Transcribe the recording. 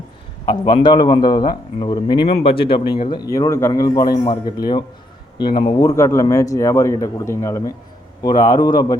அது வந்தாலும் வந்தது தான். இன்னும் ஒரு மினிமம் பட்ஜெட் அப்படிங்கிறது ஈரோடு கருங்கல்பாளையம் மார்க்கெட்லேயோ இல்லை நம்ம ஊர்க்காட்டில் மேய்ச்சி வியாபாரிகிட்ட கொடுத்தீங்கனாலுமே ஒரு 60 ரூபா.